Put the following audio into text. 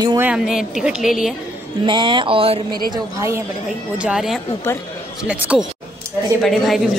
यूँ है, हमने टिकट ले लिए। मैं और मेरे जो भाई हैं, बड़े भाई, वो जा रहे हैं ऊपर। Let's go. मेरे बड़े भाई भी।